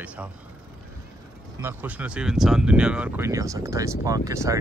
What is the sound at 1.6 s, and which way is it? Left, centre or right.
Speech, centre.